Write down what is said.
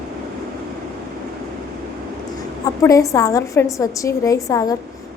అప్పుడే సాగర్ ఫ్రెండ్స్ వచ్చి, రేయ్ సాగర్.